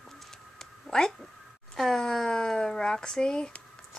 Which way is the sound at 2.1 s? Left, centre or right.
Centre.